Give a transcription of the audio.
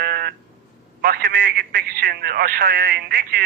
Mahkemeye gitmek için aşağıya indik.